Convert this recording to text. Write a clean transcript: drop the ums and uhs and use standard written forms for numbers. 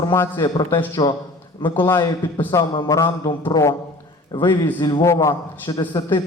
Інформація про те, що Миколаїв підписав меморандум про вивіз зі Львова 60